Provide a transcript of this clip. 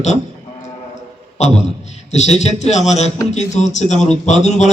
পাবো না। তো সেই ক্ষেত্রে আমার এখন কিন্তু হচ্ছে যে আমার উৎপাদন বাড়াই।